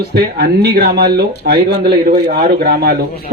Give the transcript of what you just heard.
చూస్తే అన్ని గ్రామాల్లో 526 గ్రామాలు.